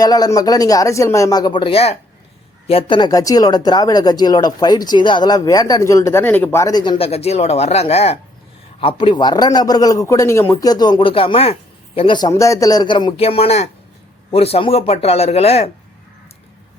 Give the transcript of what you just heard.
வேளாளர் மக்களை நீங்கள் அரசியல் மயமாக்கப்படுறீங்க? எத்தனை கட்சிகளோட, திராவிட கட்சிகளோட ஃபைட் செய்து அதெல்லாம் வேண்டான்னு சொல்லிட்டு தானே இன்றைக்கி பாரதிய ஜனதா கட்சிகளோட வர்றாங்க. அப்படி வர்ற நபர்களுக்கு கூட நீங்கள் முக்கியத்துவம் கொடுக்காம எங்கள் சமுதாயத்தில் இருக்கிற முக்கியமான ஒரு சமூக பற்றாளர்களை.